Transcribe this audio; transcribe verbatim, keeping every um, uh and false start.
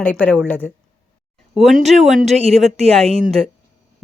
நடைபெற உள்ளது. ஒன்று ஒன்று இருபத்தி ஐந்து.